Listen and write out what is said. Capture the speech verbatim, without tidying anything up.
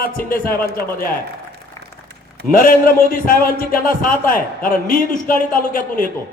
शिंदे साहेबांच्या मध्ये आहे. नरेंद्र मोदी साहेबांची त्यांना साथ आहे, कारण मी दुष्काळी तालुक्यातून येतो.